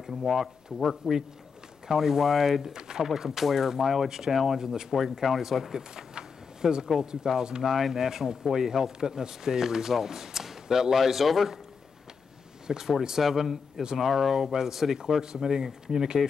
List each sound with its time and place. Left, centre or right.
0.0 s speech: centre
2.7 s speech: right
3.1 s speech: centre
5.2 s speech: centre
5.8 s a sound: right
7.0 s speech: centre
12.7 s speech: centre
15.0 s speech: right